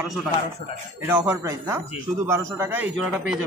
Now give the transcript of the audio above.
1200 টাকা। 1200 টাকা। এটা অফার প্রাইস না? জি। শুধু 1200 টাকায় এই জোড়াটা পেয়ে যাবেন।